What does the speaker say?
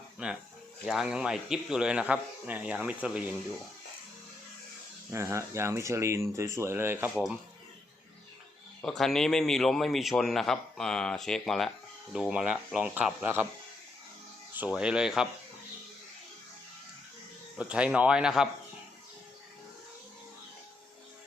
เนี่ยยางยังใหม่กิ๊บอยู่เลยนะครับเนี่ยยางมิชลินอยู่ นะฮะยางมิชลินสวยๆเลยครับผม รถคันนี้ไม่มีล้มไม่มีชนนะครับเช็คมาแล้วดูมาแล้วลองขับแล้วครับ สวยเลยครับ รถใช้น้อยนะครับ